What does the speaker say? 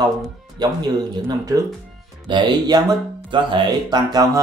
Không giống như những năm trước, để giá mít có thể tăng cao hơn.